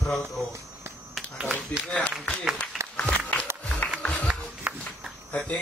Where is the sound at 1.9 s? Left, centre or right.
Left.